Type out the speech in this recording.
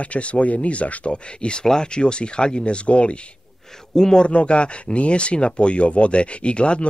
Svoje nizašto i svlačio si haljine s golih. Umornoga nijesi napojio vode i gladno.